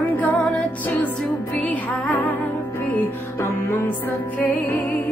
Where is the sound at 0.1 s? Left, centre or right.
Left.